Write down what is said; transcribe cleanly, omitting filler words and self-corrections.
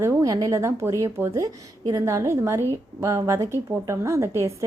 அதுவும் எண்ணெயில் தான் பொரிய போகுது. இருந்தாலும் இது மாதிரி வதக்கி போட்டோம்னா அந்த டேஸ்ட்டே.